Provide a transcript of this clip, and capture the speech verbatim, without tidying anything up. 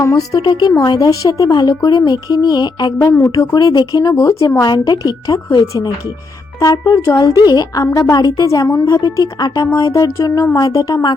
সমস্তটাকে ময়দার সাথে ভালো করে মেখে নিয়ে একবার মুঠো করে দেখে নেবো যে ময়ানটা ঠিকঠাক হয়েছে নাকি। তারপর জল দিয়ে আমরা বাড়িতে যেমনভাবে ঠিক আটা ময়দার জন্য ময়দাটা।